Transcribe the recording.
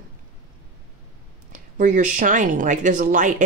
Where you're shining, like there's a light.